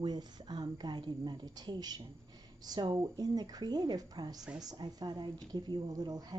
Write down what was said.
With guided meditation. So in the creative process, I thought I'd give you a little head.